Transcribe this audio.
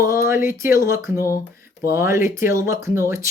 Полетел в окно, полетел в окно.